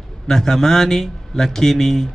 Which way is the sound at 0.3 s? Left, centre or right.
Centre.